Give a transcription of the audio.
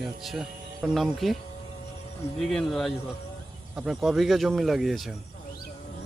আচ্ছা, আপনার নাম কি? দিগেন্দ্র রাজভর। আপনার ক বিঘা জমি লাগিয়েছেন?